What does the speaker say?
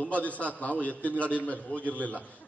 ತುಂಬ ದಿವಸ ಆಯ್ತು ನಾವು ಎತ್ತಿನ ಗಾಡಿ ಮೇಲೆ ಹೋಗಿರಲಿಲ್ಲ.